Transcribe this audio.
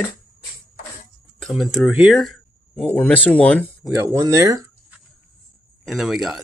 Coming through here. Well, we're missing one. We got one there. And then we got